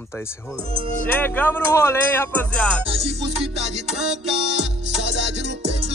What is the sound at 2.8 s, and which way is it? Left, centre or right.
Music, centre.